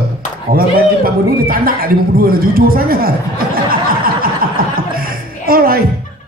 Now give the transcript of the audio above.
Orang bagi 42, dia tak nak 52 lah, jujur sangat. Alright.